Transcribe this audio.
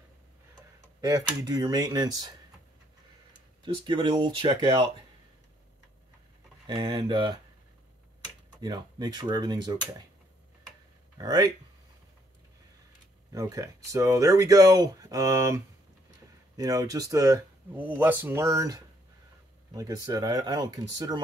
After you do your maintenance, just give it a little check out and make sure everything's okay. All right. Okay, so there we go. Just a little lesson learned. Like I said, I don't consider